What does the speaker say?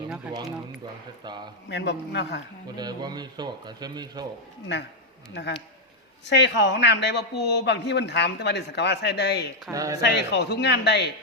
เนาะ ดวง ค่ะพี่น้อง หนุนดวงชะตา แม่นบอกเนาะค่ะ ผู้ใดว่ามีโชคก็จะมีโชค นะนะคะใส่ของน้ำได้บ่ปูบางที่มันถามแต่ว่าเด็กสกว่าใส่ได้ ค่ะ ใส่เขาทุกงานได้